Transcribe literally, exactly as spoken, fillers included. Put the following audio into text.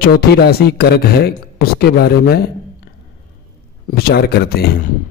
चौथी राशि कर्क है, उसके बारे में विचार करते हैं।